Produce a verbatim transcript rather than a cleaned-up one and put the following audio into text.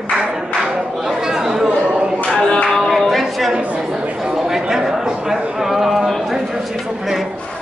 Attention, attention, s'il vous plaît.